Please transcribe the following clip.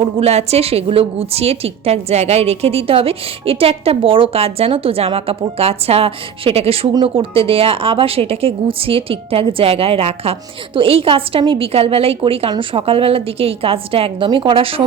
কাপড়গুলো আছে সেগুলো গুছিয়ে ঠিকঠাক জায়গায় রেখে দিতে হবে। এটা একটা বড় কাজ জানো তো, জামা কাপড় কাচা, সেটাকে শুকনো করতে দেয়া, আবার সেটাকে গুছিয়ে ঠিকঠাক জায়গায় রাখা। তো এই কাজটা আমি বিকালবেলাই করি, কারণ সকালবেলার দিকে এই কাজটা একদমই করার সময়।